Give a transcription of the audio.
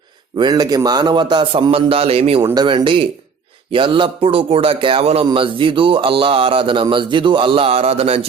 వీళ్ళకి మానవతా సంబంధాలు ఏమీ ఉండవండి. ఎల్లప్పుడూ కూడా కేవలం మస్జిదు అల్లా ఆరాధన, మస్జిదు అల్లా ఆరాధన అని.